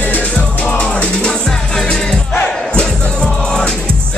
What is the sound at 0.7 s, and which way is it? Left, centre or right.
Music, left.